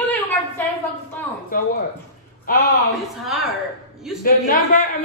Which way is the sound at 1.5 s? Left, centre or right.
Left.